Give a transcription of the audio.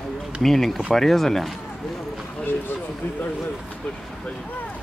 Меленько порезали.